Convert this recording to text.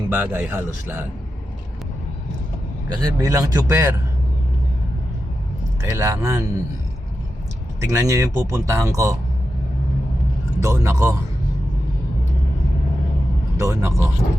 Bagay halos lahat. Kasi bilang tsuper, kailangan tingnan niyo yung pupuntahan ko. Doon ako. Doon ako.